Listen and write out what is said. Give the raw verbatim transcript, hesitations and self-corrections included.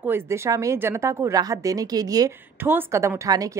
को इस दिशा में जनता को राहत देने के लिए ठोस कदम उठाने की।